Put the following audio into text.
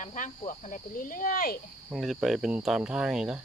ามทางปวกอะไรไปเรื่อย มันก็จะไปเป็นตามทางนี่นะ